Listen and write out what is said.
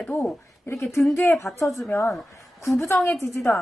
이렇게 등 뒤에 받쳐주면 구부정해지지도.